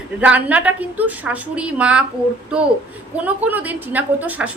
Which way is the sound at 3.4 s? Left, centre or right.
Centre.